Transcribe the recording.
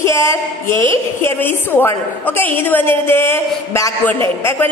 Here 8, here is 1. Okay, இது வந்து என்னது? Backward line. Backward.